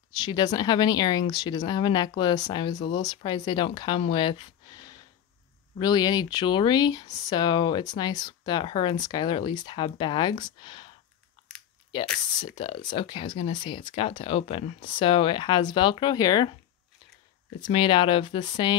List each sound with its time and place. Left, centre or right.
0.2 s speech: centre
12.4 s speech: centre
17.6 s speech: centre